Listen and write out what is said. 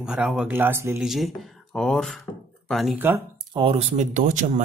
भरा हुआ गिलास ले लीजिए और पानी का, और उसमें 2 चम्मच।